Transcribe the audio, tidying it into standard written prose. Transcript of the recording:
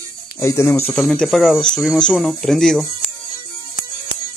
Ahí tenemos totalmente apagado, subimos uno, prendido.